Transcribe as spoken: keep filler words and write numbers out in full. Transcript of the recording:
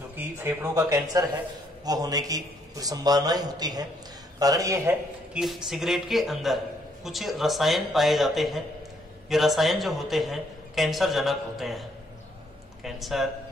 जो कि फेफड़ों का कैंसर है वो होने की संभावनाएं होती हैं। कारण ये है कि सिगरेट के अंदर कुछ रसायन पाए जाते हैं। ये रसायन जो होते हैं कैंसरजनक होते हैं, कैंसर।